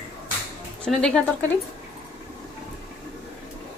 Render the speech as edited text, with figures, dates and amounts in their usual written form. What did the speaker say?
ଶୁଣି ଦେଖିଆ ତରକାରୀ।